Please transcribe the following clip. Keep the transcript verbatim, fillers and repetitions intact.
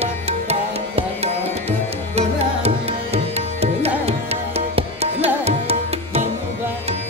(no speech)